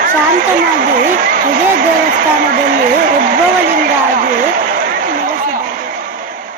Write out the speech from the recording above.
ಶಾಂತನಾಗಿ ಇದೇ ದೇವಸ್ಥಾನದಲ್ಲಿ ಉದ್ಭವಲಿಂಗ ಆಗಿ ನೆಲೆಸಿದ್ದಾರೆ.